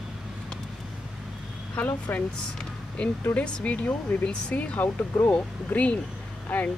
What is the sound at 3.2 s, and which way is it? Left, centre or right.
Speech, left.